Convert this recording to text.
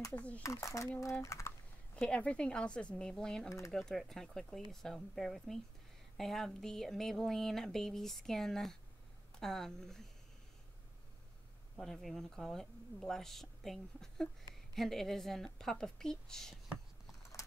Physicians Formula. Okay, everything else is Maybelline. I'm going to go through it kind of quickly, so bear with me. I have the Maybelline Baby Skin, whatever you want to call it, blush thing. And it is in Pop of Peach.